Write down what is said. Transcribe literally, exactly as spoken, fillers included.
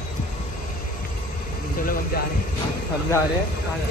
चलो हम जा रहे हैं, हम जा रहे हैं।